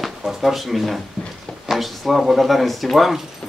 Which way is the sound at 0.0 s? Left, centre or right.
Centre.